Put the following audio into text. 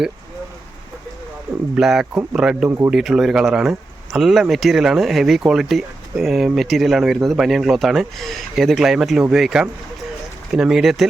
ബ്ലാക്കും റെഡും കൂടിയിട്ടുള്ള ഒരു കളറാണ്. നല്ല മെറ്റീരിയലാണ്, ഹെവി ക്വാളിറ്റി മെറ്റീരിയലാണ് വരുന്നത്. ബനിയൻ ക്ലോത്താണ്, ഏത് ക്ലൈമറ്റിലും ഉപയോഗിക്കാം. പിന്നെ മീഡിയത്തിൽ.